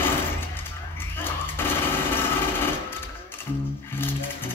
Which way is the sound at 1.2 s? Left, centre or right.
Centre.